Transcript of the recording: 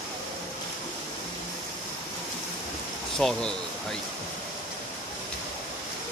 そうそう、はい。